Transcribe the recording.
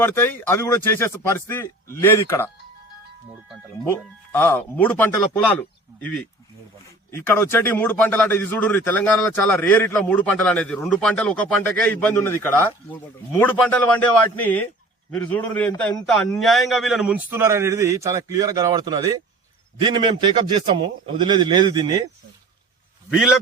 పడతాయి, అవి కూడా చేసే పరిస్థితి లేదు ఇక్కడ. మూడు పంటల పొలాలు ఇవి. ఇక్కడ వచ్చేటి మూడు పంటలు అంటే ఇది చూడుర్రి, తెలంగాణలో చాలా రేర్ ఇట్లా మూడు పంటలు అనేది. రెండు పంటలు ఒక పంటకే ఇబ్బంది ఉన్నది. ఇక్కడ మూడు పంటలు వండే వాటిని మీరు చూడుర్రి, ఎంత ఎంత అన్యాయంగా వీళ్ళని ముంచుతున్నారు అనేది చాలా క్లియర్ గా కనబడుతున్నది. దీన్ని మేము టేకప్ చేస్తాము, వదిలేది లేదు దీన్ని. వీళ్ళ.